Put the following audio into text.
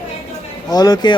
All okay.